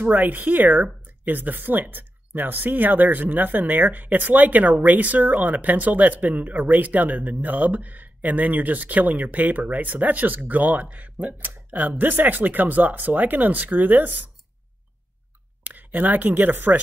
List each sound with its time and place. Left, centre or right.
0.0 s speech: right
15.6 s speech: right